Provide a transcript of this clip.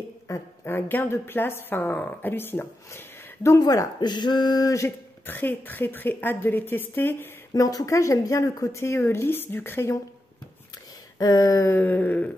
Un gain de place, enfin, hallucinant. Donc voilà, j'ai très très très hâte de les tester. Mais en tout cas, j'aime bien le côté lisse du crayon.